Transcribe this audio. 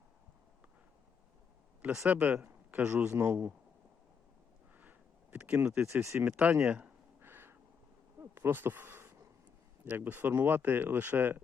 Для себе кажу знову, підкинути ці всі метання, просто якби сформувати лише.